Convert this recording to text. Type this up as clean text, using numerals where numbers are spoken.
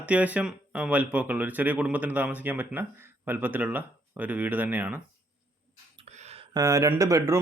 അത്യാവശ്യം വലിപ്പമൊക്കെ ഉള്ള ഒരു ചെറിയ കുടുംബത്തിന് താമസിക്കാൻ പറ്റുന്ന വലിപ്പത്തിലുള്ള ഒരു വീട് തന്നെയാണ്. 2 ബെഡ്റൂം.